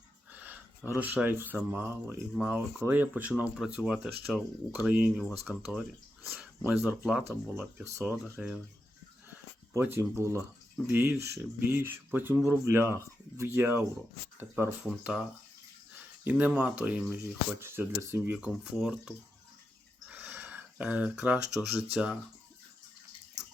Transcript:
Грошей все мало і мало. Коли я починав працювати ще в Україні в газконторі, моя зарплата була 500 гривень. Потім було більше, більше, потім в рублях, в євро, тепер в фунтах. І нема тої межі, хочеться для сім'ї комфорту, кращого життя.